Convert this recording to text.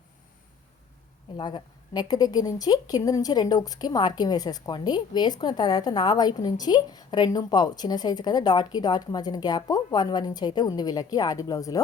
ఇలాగ నెక్ దగ్గర నుంచి కింద నుంచి రెండు హుక్స్కి మార్కింగ్ వేసేసుకోండి. వేసుకున్న తర్వాత నా వైపు నుంచి 2.25 చిన్న సైజు కదా, డాట్కి డాట్కి మధ్యన గ్యాప్ 1 1 ఇంచ్ అయితే ఉంది వీళ్ళకి ఆది బ్లౌజ్లో.